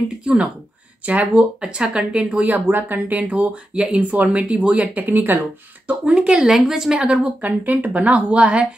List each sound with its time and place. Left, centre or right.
0.2 s speech: right
2.4 s speech: right
3.2 s speech: right
5.0 s speech: right
6.0 s a woman's voice: centre
7.4 s speech: right